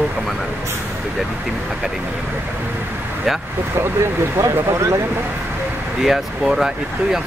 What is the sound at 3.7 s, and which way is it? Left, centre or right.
Speech, right.